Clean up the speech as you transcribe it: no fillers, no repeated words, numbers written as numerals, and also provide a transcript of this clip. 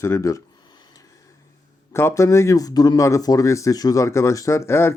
Gösterebilir. Kaptan ne gibi durumlarda forvet seçiyoruz arkadaşlar? Eğer